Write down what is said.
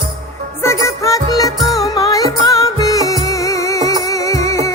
জেগে থাকলে তোমায় ভাবি।